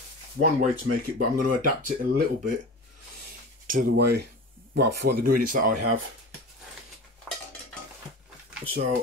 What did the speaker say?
One way to make it, but I'm going to adapt it a little bit to the way, well, for the ingredients that I have. So